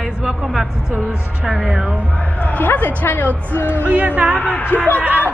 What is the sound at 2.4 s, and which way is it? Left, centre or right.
Speech, left.